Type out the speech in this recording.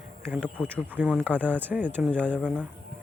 এখানটা প্রচুর পরিমাণ কাদা আছে, এর জন্য যাওয়া যাবে না।